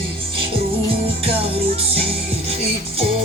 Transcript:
Рука в руці і.